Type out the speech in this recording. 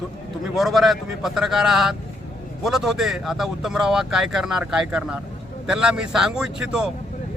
तुम्ही बरोबर आहे, तुम्ही पत्रकार आहात, बोलत होते आता उत्तमराव वाघ काय करणार काय करणार. त्यांना मी सांगू इच्छितो.